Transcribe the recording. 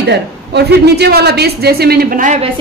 इधर, और फिर नीचे वाला बेस जैसे मैंने बनाया वैसे।